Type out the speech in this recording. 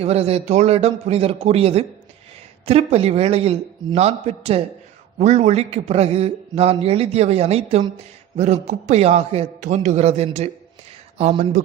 இவரது தோழரிடம் புனிதர் கூறியது, திருப்பலி வேளையில் நான் பெற்ற உள் ஒளிக்கு பிறகு நான் எழுதியவை அனைத்தும் வெறும் குப்பையாக தோன்றுகிறது என்று. ஆம் அன்பு.